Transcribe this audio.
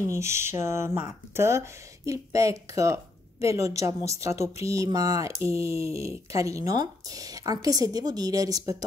Finish Matte. Il pack ve l'ho già mostrato prima, è carino, anche se devo dire rispetto